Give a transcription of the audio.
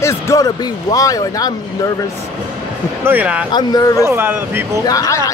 It's gonna be wild, and I'm nervous. No, you're not. I'm nervous. Don't lie to the people.